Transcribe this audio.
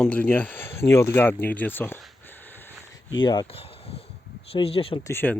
Mądry nie odgadnie gdzie co i jak. 60 tysięcy.